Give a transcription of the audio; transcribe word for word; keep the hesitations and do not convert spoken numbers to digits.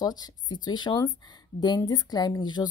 Such situations, then this climbing is just.